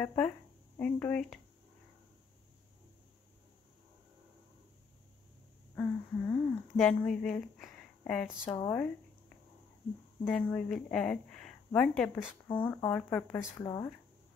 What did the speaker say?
Pepper into it. Then we will add salt. Then we will add 1 tablespoon all-purpose flour.